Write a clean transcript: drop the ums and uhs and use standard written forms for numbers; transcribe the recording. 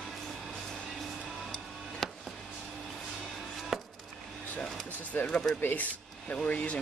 So this is the rubber base that we're using.